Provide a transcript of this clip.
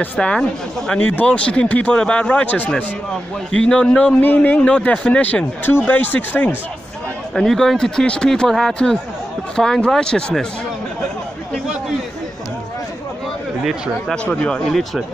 Understand? And you bullshitting people about righteousness. You know no meaning, no definition. Two basic things. And you're going to teach people how to find righteousness. Illiterate. That's what you are, illiterate.